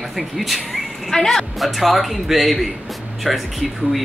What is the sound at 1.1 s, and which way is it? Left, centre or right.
Speech, centre.